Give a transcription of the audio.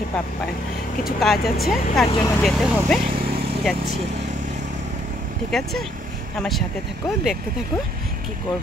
পাপ্পার কিছু কাজ আছে, তার জন্য যেতে হবে, যাচ্ছি। ঠিক আছে, আমার সাথে থাকো, দেখতে থাকো কি করব।